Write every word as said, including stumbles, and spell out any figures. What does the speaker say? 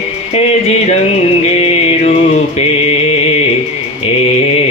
એ જી રંગે રૂપે એ.